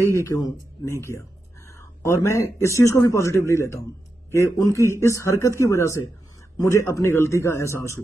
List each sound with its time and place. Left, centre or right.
0.2 s speech: left
1.7 s a sound: left
2.2 s speech: left